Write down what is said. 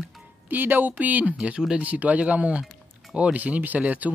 Tidak, Upin. Ya sudah, di situ aja kamu. Oh, di sini bisa lihat sungai.